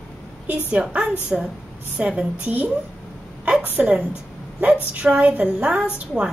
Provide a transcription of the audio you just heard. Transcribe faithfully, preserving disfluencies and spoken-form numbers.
Is your answer seventeen? Excellent! Let's try the last one.